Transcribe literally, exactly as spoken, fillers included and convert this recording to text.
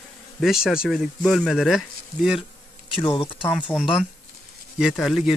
beş çerçevelik bölmelere bir kiloluk tam fondan yeterli geliyor.